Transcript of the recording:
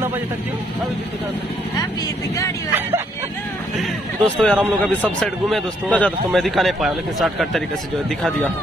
बजे तक अभी भी तो जा सकते। अभी तो गाड़ी वाले है ना। दोस्तों यार हम लोग अभी सब साइड घूमे दोस्तों, ज़्यादा तो मैं दिखा नहीं पाया, लेकिन शॉर्टकट तरीके से जो है दिखा दिया।